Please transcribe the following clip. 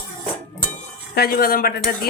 কাজু বাদাম বাটাটা দিয়ে।